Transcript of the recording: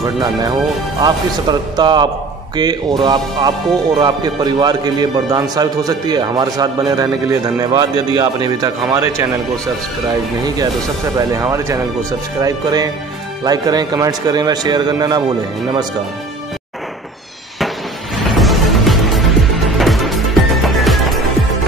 दुर्घटना न हो। आपकी सतर्कता आपको और आपके परिवार के लिए वरदान साबित हो सकती है। हमारे साथ बने रहने के लिए धन्यवाद। यदि आपने अभी तक हमारे चैनल को सब्सक्राइब नहीं किया तो सबसे पहले हमारे चैनल को सब्सक्राइब करें, लाइक करें, कमेंट्स करें व शेयर करना ना भूलें। नमस्कार।